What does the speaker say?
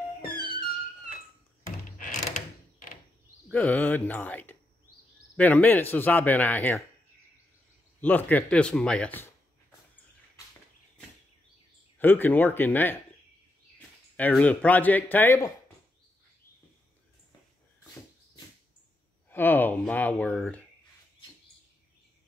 Good night. Been a minute since I've been out here. Look at this mess. Who can work in that? There's a little project table. Oh, my word.